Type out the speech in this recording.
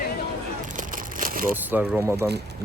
Dostlar, Roma'dan.